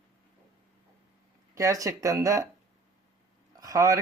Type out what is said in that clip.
Gerçekten de harika.